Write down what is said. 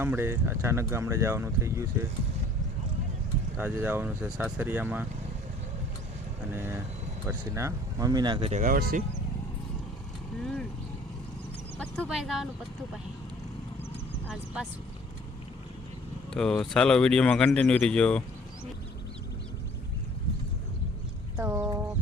ગામડે અચાનક ગામડે જવાનું થઈ ગયું છે. આજે જવાનું છે સાસરિયામાં અને વર્ષીના મમ્મીના ઘરે. કા વર્ષી? પથ્થુ પાસે જવાનું, પથ્થુ પાસે આજ પાછું. તો ચાલો, વિડીયોમાં કન્ટિન્યુ રહીજો. તો.